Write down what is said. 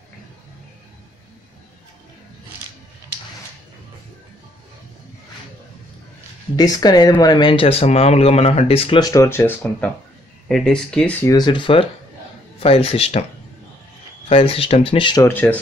Disc అనేది మనం ఏం చేస్తాం, మామూలుగా మనం డిస్క్లో స్టోర్ చేసుకుంటాం. A disk is used for file system, file సిస్టమ్స్ని store చేసుకుంటాం.